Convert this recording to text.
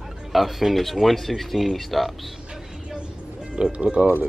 I finished 116 stops. Look all this.